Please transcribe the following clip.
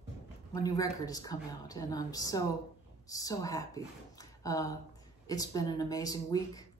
My new record has come out, and I'm so, so happy. It's been an amazing week.